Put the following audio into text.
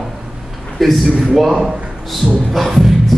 Et ses voies sont parfaites.